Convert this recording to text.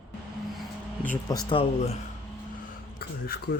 Вже поставили кришку.